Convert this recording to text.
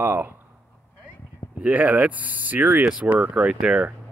Wow. Yeah, that's serious work right there.